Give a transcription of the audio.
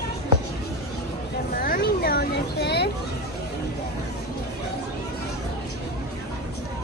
The mommy notices.